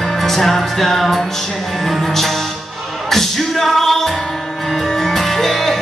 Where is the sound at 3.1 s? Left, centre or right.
Centre.